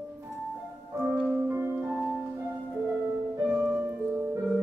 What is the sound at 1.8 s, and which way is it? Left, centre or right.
Music, centre.